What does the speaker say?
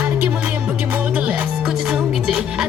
아렵게 물린 붉게 물든 lips 굳이 숨기지.